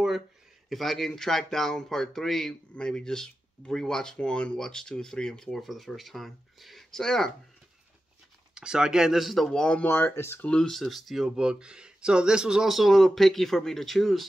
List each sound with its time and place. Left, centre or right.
0.7 s speech: centre
2.7 s speech: centre
8.5 s speech: centre
9.5 s speech: centre
9.8 s speech: left
10.7 s speech: centre
11.2 s speech: centre
12.7 s speech: centre